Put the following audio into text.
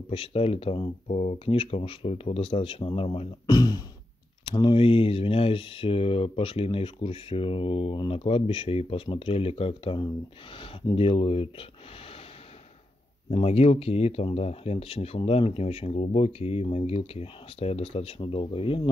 Посчитали там по книжкам, что этого достаточно нормально. Ну и, извиняюсь, пошли на экскурсию на кладбище и посмотрели, как там делают могилки. И там, да, ленточный фундамент не очень глубокий, и могилки стоят достаточно долго. И